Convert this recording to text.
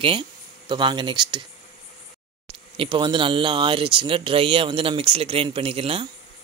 இப்போ வாங்க நெக்ஸ்ட்டு. இப்போ வந்து நல்லா ஆறிச்சுங்க. ட்ரையாக வந்து நான் மிக்சியில் கிரைண்ட் பண்ணிக்கலாம்.